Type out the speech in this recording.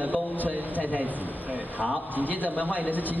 宫村菜菜子。对，好，紧接着我们欢迎的是。